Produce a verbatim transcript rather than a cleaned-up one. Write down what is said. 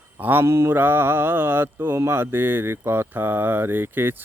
আমরা তোমাদের কথা রেখেছি।